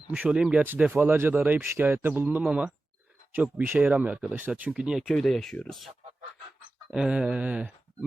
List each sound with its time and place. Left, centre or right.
0.2 s speech: centre
0.9 s speech: right
2.4 s speech: centre
3.3 s speech: right
4.8 s speech: centre
5.1 s speech: centre
6.9 s speech: centre